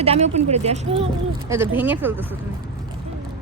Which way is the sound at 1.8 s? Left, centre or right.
Centre.